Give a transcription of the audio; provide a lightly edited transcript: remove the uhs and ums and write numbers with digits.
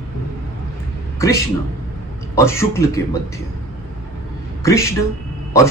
कृष्ण और शुक्ल के मध्य, कृष्ण और